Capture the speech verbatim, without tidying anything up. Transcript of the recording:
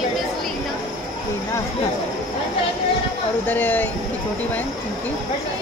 लीना। लीना। और उधर है इनकी छोटी बहन चिंकी।